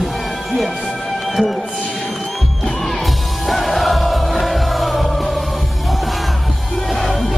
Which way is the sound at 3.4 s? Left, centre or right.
Centre.